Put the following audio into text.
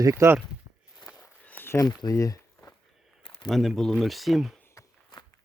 Гектар з чим-то є. У мене було 0,7.